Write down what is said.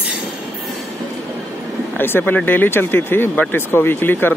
ऐसे पहले डेली चलती थी, बट इसको वीकली कर।